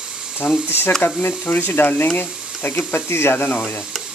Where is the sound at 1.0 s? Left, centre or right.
Left.